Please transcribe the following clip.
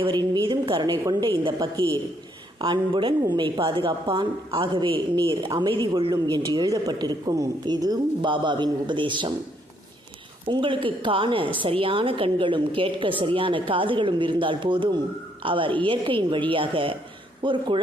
அனைவரின் மீதும் கருணை கொண்ட இந்த பக்கீர் அன்புடன் உம்மை பாதுகாப்பான். ஆகவே நீர் அமைதி கொள்ளும் என்று எழுதப்பட்டிருக்கும். இதுவும் பாபாவின் உபதேசம். உங்களுக்கு காண சரியான கண்களும் கேட்க சரியான காதுகளும் இருந்தால் போதும். அவர் இயற்கையின் வழியாக ஒரு